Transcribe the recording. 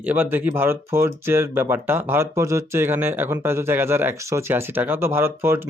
এবার দেখি ভারত ফোর্জের ব্যাপারটা। ভারত ফোর্জ হচ্ছে এখানে এখন প্রাইস হচ্ছে 1186 টাকা। তো ভারত ফোর্জ।